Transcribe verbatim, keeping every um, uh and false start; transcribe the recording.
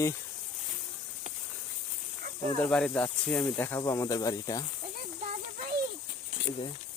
আমাদের বাড়ি যাচ্ছি, আমি দেখাবো আমাদের বাড়িটা। এই যে।